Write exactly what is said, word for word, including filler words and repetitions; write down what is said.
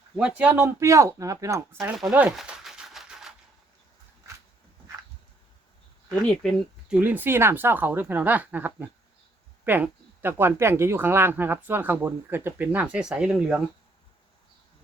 หัวเชื้อนมเปรี้ยวนะครับพี่น้องใส่ลงไปเลย ตัวนี้เป็นจุลินทรีย์น้ำเศร้าเขาด้วยพี่น้องนะนะครับเนี่ย แป้งแต่ก่อนแป้งจะอยู่ข้างล่างนะครับ ส่วนข้างบนก็จะเป็นน้ำใสๆเหลืองๆ